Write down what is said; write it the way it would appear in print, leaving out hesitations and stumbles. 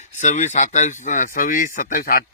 26, 27, 26, 27, 28.